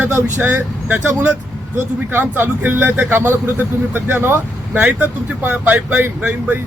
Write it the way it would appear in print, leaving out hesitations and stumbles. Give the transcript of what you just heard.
विषय आहे. त्याच्यामुळेच जो तुम्ही काम चालू केलेलं आहे त्या कामाला कुठेतरी तुम्ही बंदी आणावा, नाहीतर तुमची पाईपलाईन नवी मुंबई.